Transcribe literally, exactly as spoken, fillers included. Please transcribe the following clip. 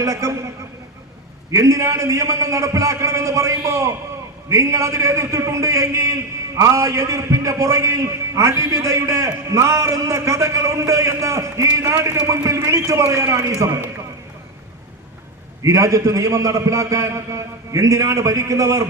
ഇളക്കം? എന്തിനാണ് നിയമങ്ങൾ നടപ്പിലാക്കണമെന്ന് പറയുമ്പോ നിങ്ങൾ അതിനെ എതിർത്തിട്ടുണ്ട് എങ്കിൽ ആ എതിർപ്പിന്റെ പുറകിൽ അടിമിതയുടെ നാറുന്ന കഥകളുണ്ട് എന്ന് ഈ നാടിന് മുൻപിൽ വിളിച്ചു പറയാനാണ് ഈ സമയം. ഈ രാജ്യത്ത് നിയമം നടപ്പിലാക്കാൻ എന്തിനാണ് ഭരിക്കുന്നവർ?